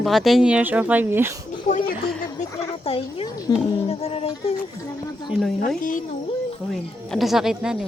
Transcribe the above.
Baka 10 years or 5 years. Ko niya tinabit niya na tayo niya. Nagana ito. Inoy-noy? Aquino. Uy. Ada sakit na ni.